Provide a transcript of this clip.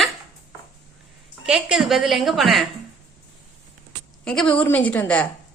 கேட்கறது பதில் எங்க போன? எங்க போய் ஊர் மேய்ஞ்சிட்டு வந்த?